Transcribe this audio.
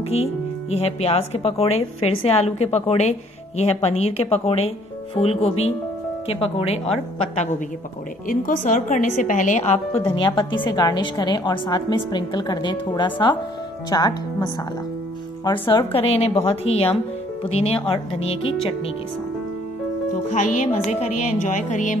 की, यह है प्याज के पकोड़े, फिर से आलू के पकोड़े, यह है पनीर के पकोड़े, फूल गोभी के पकोड़े और पत्ता गोभी के पकोड़े। इनको सर्व करने से पहले आप धनिया पत्ती से गार्निश करें और साथ में स्प्रिंकल कर दें थोड़ा सा चाट मसाला और सर्व करें इन्हें बहुत ही यम पुदीने और धनिए की चटनी के साथ। तो खाइए, मज़े करिए, एंजॉय करिए।